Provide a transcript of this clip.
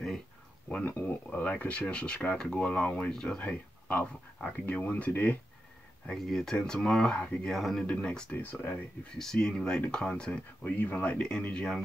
Hey, one a like, a share, and subscribe could go a long way. Just hey, I could get one today. I could get 10 tomorrow. I could get 100 the next day. So hey, if you see and you like the content or you even like the energy I'm